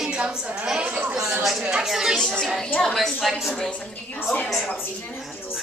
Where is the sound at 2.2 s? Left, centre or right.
Centre.